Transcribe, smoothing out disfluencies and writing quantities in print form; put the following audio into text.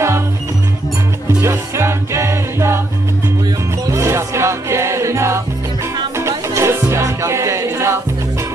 Just can't get enough. Just can't get enough. Just can't get enough.